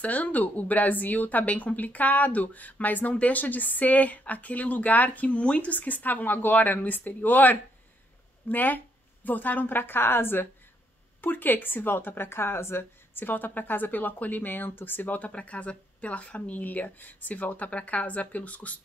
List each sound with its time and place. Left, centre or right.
0.0 s a woman's voice: left